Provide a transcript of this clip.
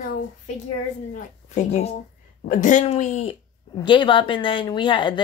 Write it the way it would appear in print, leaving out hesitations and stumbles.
Figures and like figures. People. But then we gave up, and then we had.